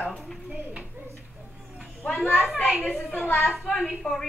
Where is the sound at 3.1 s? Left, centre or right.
Left.